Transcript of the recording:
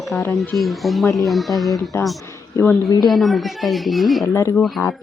ಕಾರಂಜಿ ಹೊಮ್ಮಲಿ ಅಂತ ಹೇಳ್ತಾ ಈ ಒಂದು ವಿಡಿಯೋನ ಮುಗಿಸ್ತಾ ಇದ್ದೀನಿ. ಎಲ್ಲರಿಗೂ ಹ್ಯಾಪಿ.